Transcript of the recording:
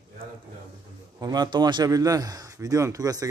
Hurmatli tomoshabinlar, videoni tugatsak.